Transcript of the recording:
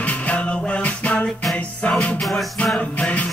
LOL, smiley face, LOL, smiley face.